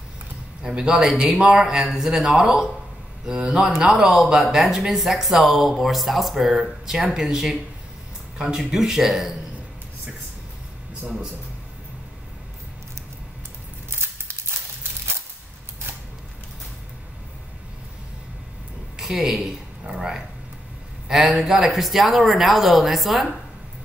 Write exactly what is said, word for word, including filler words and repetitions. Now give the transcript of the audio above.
And we got a Neymar, and is it an auto? Uh, not an auto, but Benjamin Sexo for Salzburg Championship contribution. Six. This one also. Okay, all right. And we got a Cristiano Ronaldo, nice one.